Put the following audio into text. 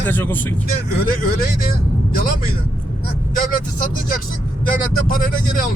Satacak olsun ki? Öyleydi. Yalan mıydı? Heh, devleti satacaksın, devletten parayla geri alacaksın.